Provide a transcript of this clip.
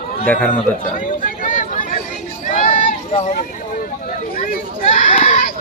দেখার মতো চার।